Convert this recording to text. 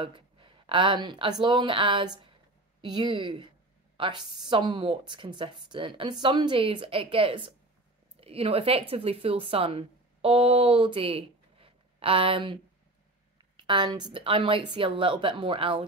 As long as you are somewhat consistent. And some days it gets, you know, effectively full sun all day. And I might see a little bit more algae.